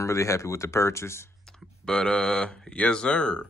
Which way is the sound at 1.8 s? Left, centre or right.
Centre.